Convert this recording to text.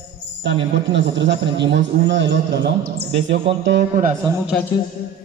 También porque nosotros aprendimos uno del otro, ¿no? Deseo con todo corazón, muchachos,